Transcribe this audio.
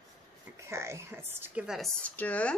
Okay, let's give that a stir.